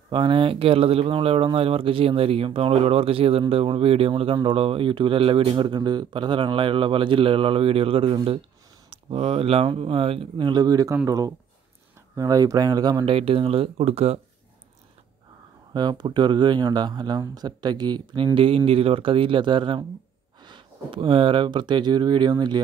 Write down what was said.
അപ്പോൾ അങ്ങനെ കേരളത്തിൽ ഇപ്പോൾ നമ്മൾ എവിടെ വന്നാലും വർക്ക് ചെയ്യുന്നതായിരിക്കും. ഇപ്പോൾ നമ്മൾ ഒരുപാട് വർക്ക് ചെയ്തിട്ടുണ്ട്. നമ്മൾ വീഡിയോ നമ്മൾ കണ്ടോളൂ. യൂട്യൂബിൽ എല്ലാ വീഡിയോയും എടുക്കുന്നുണ്ട്. പല സ്ഥലങ്ങളിലായുള്ള പല ജില്ലകളിലുള്ള വീഡിയോകൾ എടുക്കുന്നുണ്ട്. അപ്പോൾ എല്ലാം നിങ്ങളുടെ വീഡിയോ കണ്ടോളൂ. നിങ്ങളുടെ അഭിപ്രായങ്ങൾ കമൻറ്റായിട്ട് നിങ്ങൾ കൊടുക്കുക. പുട്ടി വർക്ക് കഴിഞ്ഞോണ്ടാ എല്ലാം സെറ്റാക്കി. പിന്നെ ഇൻറ്റീരിയർ വർക്ക് അധികം ഇല്ലാത്ത കാരണം വേറെ പ്രത്യേകിച്ച് ഒരു വീഡിയോ ഒന്നും ഇല്ല.